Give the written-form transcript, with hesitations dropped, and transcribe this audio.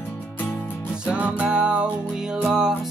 Somehow we lost.